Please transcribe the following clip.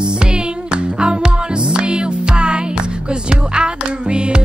Sing, I wanna see you fight, 'cause you are the real.